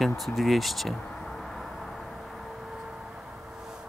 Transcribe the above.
200.